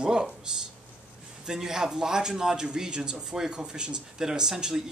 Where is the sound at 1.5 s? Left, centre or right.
Centre.